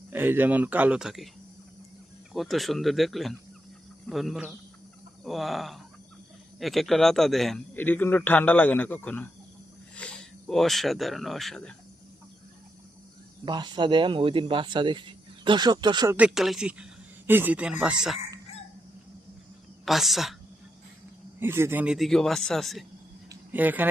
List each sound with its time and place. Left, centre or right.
0.1 s speech: centre
2.3 s a man's voice: centre
13.4 s speech: centre
16.1 s speech: centre
19.8 s speech: centre
21.3 s speech: centre
23.3 s a sound: centre